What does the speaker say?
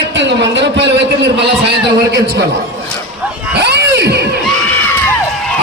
100 రూపాయలు అయితే మీరు మళ్ళీ సాయంత్రం వరకు ఎంచుకోవాలి. ఏయ్!